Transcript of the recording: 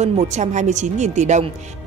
129.000 tỷ đồng.